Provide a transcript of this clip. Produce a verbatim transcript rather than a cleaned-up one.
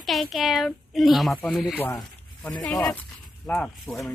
แกแกนี่ เอามาต้นนี้ดีกว่าต้นนี้ก็ รากสวยเหมือน